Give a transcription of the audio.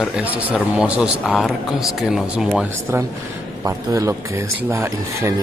Estos hermosos arcos que nos muestran parte de lo que es la ingeniería.